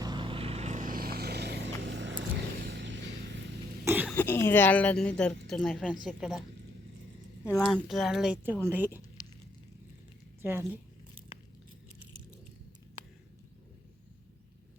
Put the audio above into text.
ఈ రాళ్ళన్నీ దొరుకుతున్నాయి ఫ్రెండ్స్ ఇక్కడ. ఇలాంటి రాళ్ళు అయితే ఉన్నాయి చూడండి.